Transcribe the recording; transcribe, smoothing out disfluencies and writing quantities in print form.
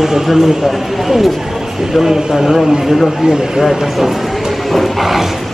The Jamaican food, the Jamaican rum, you just name it, right? That's all.